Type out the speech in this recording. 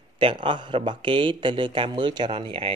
ទាំងអស់របស់គេទៅលើការមើលចរន្តនេះឯង។